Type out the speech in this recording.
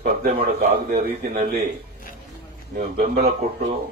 ಸ್ಪರ್ಧೆ ಮಾಡೋಕ್ಕಾಗದ ರೀತಿಯಲ್ಲಿ ನೀವು ಬೆಂಬಲ ಕೊಟ್ಟು.